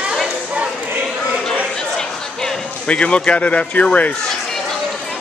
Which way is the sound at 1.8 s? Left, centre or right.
Centre.